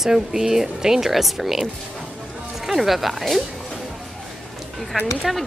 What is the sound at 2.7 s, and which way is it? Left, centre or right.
Speech, centre.